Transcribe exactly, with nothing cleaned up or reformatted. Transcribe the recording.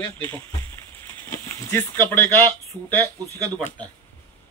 देखो जिस कपड़े का सूट है उसी का दुपट्टा है।